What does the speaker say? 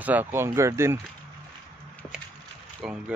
Sa ako ang garden. Ako ang.